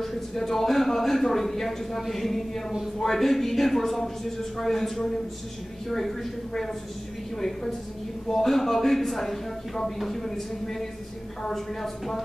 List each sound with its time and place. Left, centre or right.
0.0 s speech: centre